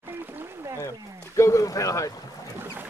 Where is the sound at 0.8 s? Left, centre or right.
Left.